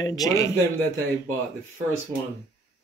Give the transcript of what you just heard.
One of them that I bought, the first one.